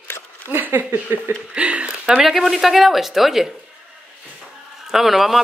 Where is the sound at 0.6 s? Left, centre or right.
Right.